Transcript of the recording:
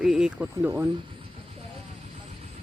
Iikot doon.